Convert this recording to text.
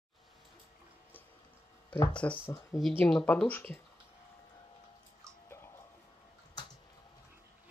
Принцесса. Едим на подушке.